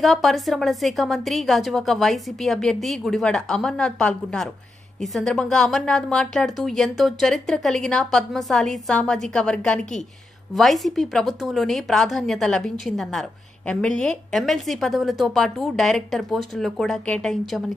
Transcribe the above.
పరిశ్రమల శాఖ మంత్రి, గాజువాక వైసీపీ అభ్యర్థి గుడివాడ అమర్నాథ్ పాల్గొన్నారు. ఈ సందర్భంగా అమర్నాథ్ మాట్లాడుతూ ఎంతో చరిత్ర కలిగిన పద్మశాలి సామాజిక వర్గానికి వైసీపీ ప్రభుత్వంలోనే ప్రాధాన్యత లభించిందన్నారు. ఎమ్మెల్యే, ఎమ్మెల్సీ పదవులతో పాటు డైరెక్టర్ పోస్టుల్లో కూడా కేటాయించామని.